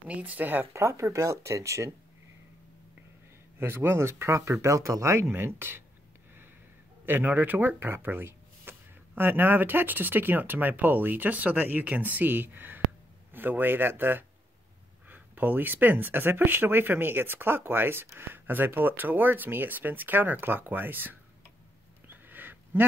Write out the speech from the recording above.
Needs to have proper belt tension as well as proper belt alignment in order to work properly. Now I've attached a sticky note to my pulley just so that you can see the way that the pulley spins. As I push it away from me, it gets clockwise. As I pull it towards me, it spins counterclockwise.